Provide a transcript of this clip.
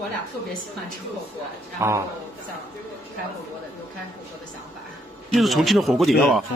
我俩特别喜欢吃火锅，然后想开火锅的，有开火锅的想法。就是重庆的火锅底料啊。